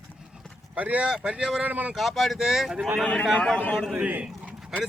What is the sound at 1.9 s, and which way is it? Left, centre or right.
Speech, centre.